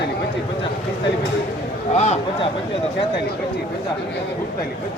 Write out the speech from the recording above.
25, 50, 45, 25, 50, 75, 46, 25, 50, 45, 45.